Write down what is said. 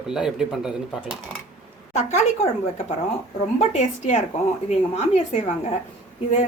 இல்லை எப்படி பண்ணுறதுன்னு பார்க்கலாம். தக்காளி குழம்பு வைக்க போகிறோம். ரொம்ப டேஸ்டியாக இருக்கும். இது எங்கள் மாமியார் செய்வாங்க. இது.